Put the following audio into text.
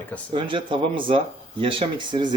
Harikası. Önce tavamıza yaşam iksiri.